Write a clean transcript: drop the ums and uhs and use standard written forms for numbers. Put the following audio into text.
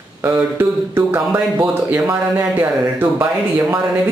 To combine both mRNA and tRNA, to bind mRNA.